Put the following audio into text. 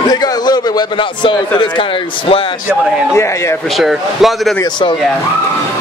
It got a little bit wet, but not soaked. It is kind of splashed. Be able to handle it. Yeah, for sure. As long as it doesn't get soaked. Yeah.